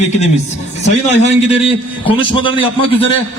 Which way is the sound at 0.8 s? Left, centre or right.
Centre.